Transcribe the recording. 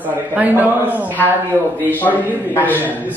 I know. Have your vision and passion.